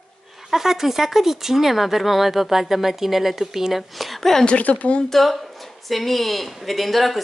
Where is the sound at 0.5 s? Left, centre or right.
Centre.